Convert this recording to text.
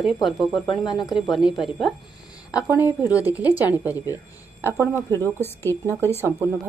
ପର୍ବପର୍ବାଣୀ ମାନଙ୍କରେ ବନେଇ ପାରିବା, ଆପଣ ଏ ଭିଡ଼ିଓ ଦେଖିଲେ ଜାଣିପାରିବେ। ଆପଣ ମୋ ଭିଡ଼ିଓକୁ ସ୍କିପ୍ ନ କରି ସମ୍ପୂର୍ଣ୍ଣ।